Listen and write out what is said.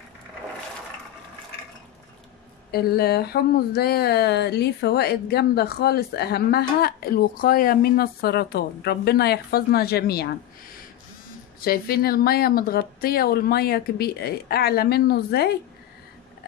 الحمص ده ليه فوائد جامدة خالص، أهمها الوقاية من السرطان، ربنا يحفظنا جميعا. شايفين المية متغطية والمية أعلى منه إزاي؟